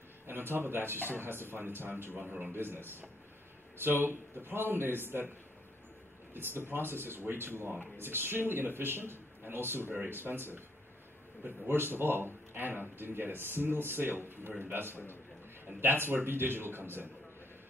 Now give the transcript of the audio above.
And on top of that, she still has to find the time to run her own business. So the problem is that the process is way too long. It's extremely inefficient and also very expensive. But worst of all, Anna didn't get a single sale from her investment. And that's where BeDigital comes in.